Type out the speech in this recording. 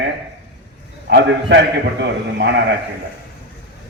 அது விசாரிக்கப்பட்டு வருது மாநகராட்சியில்.